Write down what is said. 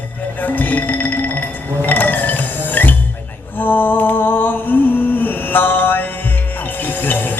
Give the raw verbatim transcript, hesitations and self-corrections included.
แล้วจริง ไปไหนวะ หอม หน่อย เอาอีกแล้ว